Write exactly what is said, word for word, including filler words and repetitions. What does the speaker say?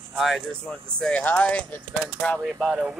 I just wanted to say hi. It's been probably about a week.